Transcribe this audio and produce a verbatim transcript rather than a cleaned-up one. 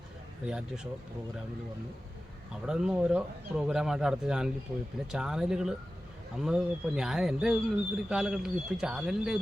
Reality show പ്രോഗ്രാമിൽ വന്നു. അവിടെ നിന്ന് ഓരോ പ്രോഗ്രാമായിട്ട് അടുത്ത ചാനലിൽ പോയി. പിന്നെ ചാനലുകൾ അന്ന് ഇപ്പോൾ ഞാൻ എന്റെ മിമിക്രി കാലഘട്ടത്തിൽ ഇപ്പോൾ ചാനലിന്റെ.